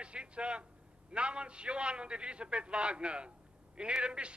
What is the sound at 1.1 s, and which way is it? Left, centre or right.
A man's voice, right.